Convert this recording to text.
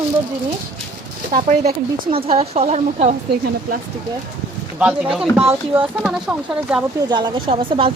সুন্দর জিনিস। তারপরে দেখেন বিছানা ঝাড়া শলার মুঠাও আছে এখানে প্লাস্টিকের। দেখেন বালতিও আছে, মানে সংসারের যাবতীয় যা লাগে সব আছে। বালতি।